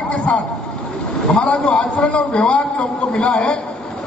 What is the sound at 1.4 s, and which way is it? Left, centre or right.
A man's voice, centre.